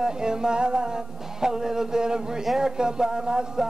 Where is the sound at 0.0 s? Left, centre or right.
Centre.